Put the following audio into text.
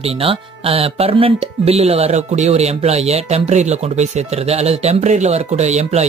அப்படின்னா பர்மனன்ட் பில்லில் வரக்கூடிய ஒரு எம்ப்ளாயியை டெம்பரரியில் கொண்டு போய் சேர்த்துறது, அல்லது டெம்பரரியில் வரக்கூடிய எம்ப்ளாயி.